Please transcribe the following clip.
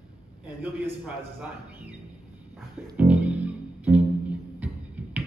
And you'll be as surprised as I am.